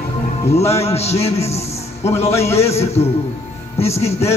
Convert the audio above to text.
Lá em Gênesis, ou melhor, lá em Êxodo, diz que em